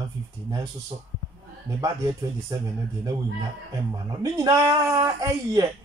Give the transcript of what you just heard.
150, nanso so ne ba deɛ 27 no deɛ na wɔnnya mma no. Ne nyinaa ɛyɛ.